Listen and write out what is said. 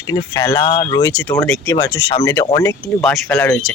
কিন্তু ফেলা রয়েছে, তোমরা দেখতেই পাচ্ছ সামনে দিয়ে অনেক কিন্তু বাঁশ ফেলা রয়েছে।